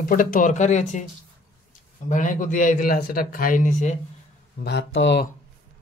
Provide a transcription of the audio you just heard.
ଏପଟେ ତରକାରୀ ଅଛି, ଭେଣେଇକୁ ଦିଆହେଇଥିଲା, ସେଟା ଖାଇନି ସେ। ଭାତ।